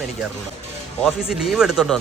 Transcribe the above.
എനിക്ക് അറിഞ്ഞൂടാ. ഓഫീസിൽ ലീവ് എടുത്തോണ്ട്.